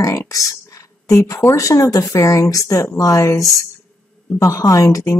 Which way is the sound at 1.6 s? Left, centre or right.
Left.